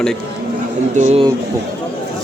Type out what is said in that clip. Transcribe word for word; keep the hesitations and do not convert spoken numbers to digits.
অনেক। কিন্তু।